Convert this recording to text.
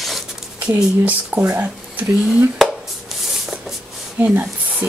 Okay, you score at 3 and at 6.